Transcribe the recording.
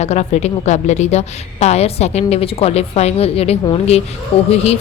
Paragraph reading, vocabulary دا۔ Tyre second دے وچ qualifying جیہڑے ہون گے، اوہ ہی۔